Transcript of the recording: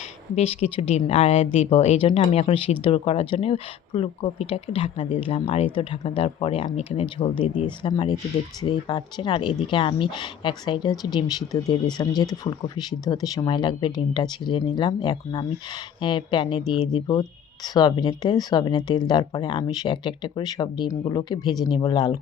বেশ কিছু ডিম দিব। এই জন্য আমি এখন সিদ্ধ করার জন্য ফুলকপিটাকে ঢাকনা দিয়ে দিলাম। আর এই তো ঢাকনা দেওয়ার পরে আমি এখানে ঝোল দিয়ে দিয়েছিলাম। আর এই তো দেখতেই পাচ্ছেন। আর এদিকে আমি এক সাইডে হচ্ছে ডিম সিদ্ধ দিয়ে দিয়েছিলাম, যেহেতু ফুলকপি সিদ্ধ হতে সময় লাগবে, ডিমটা ছিলিয়ে নিলাম। এখন আমি প্যানে দিয়ে দিব সয়াবিনের তেল। সয়াবিনের তেল দেওয়ার পরে আমি একটা একটা করে সব ডিমগুলোকে ভেজে নেব লাল।